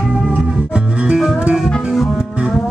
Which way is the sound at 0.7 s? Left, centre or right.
Right.